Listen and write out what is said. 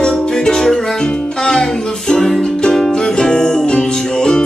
The picture and I'm the frame that holds your